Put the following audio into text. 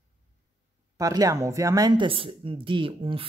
Parliamo ovviamente di un